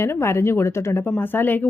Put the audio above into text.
ഞാനും വരഞ്ഞു കൊടുത്തിട്ടുണ്ട്. അപ്പോൾ മസാലയൊക്കെ.